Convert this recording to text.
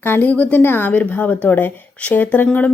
കലിയുഗത്തിന്റെ ആവിർഭാവത്തോടെ ക്ഷേത്രങ്ങളും